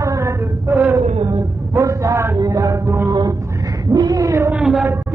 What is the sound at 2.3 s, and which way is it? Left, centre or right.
Mantra, right.